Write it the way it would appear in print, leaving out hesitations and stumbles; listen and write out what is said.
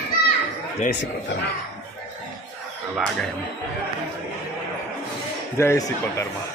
जय सिकोतर। अब आ गए हम। जय सिकोतर।